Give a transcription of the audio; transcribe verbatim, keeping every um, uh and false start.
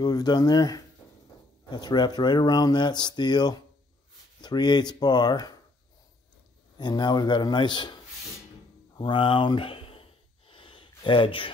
What we've done there, that's wrapped right around that steel three eighths bar, and now we've got a nice round edge.